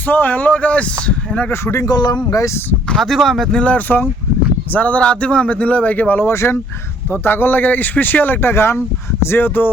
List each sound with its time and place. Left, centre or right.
0.1 s speech: left
1.6 s speech: left
3.0 s speech: centre
3.5 s speech: left
4.7 s speech: left
6.2 s speech: left
7.1 s speech: left
9.2 s speech: left